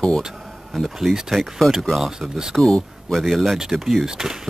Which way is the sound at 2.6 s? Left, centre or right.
Centre.